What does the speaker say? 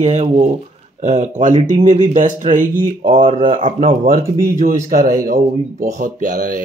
है वो क्वालिटी में भी बेस्ट रहेगी और अपना वर्क भी जो इसका रहेगा वो भी बहुत प्यारा रहेगा।